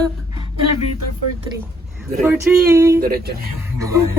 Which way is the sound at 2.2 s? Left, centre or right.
Centre.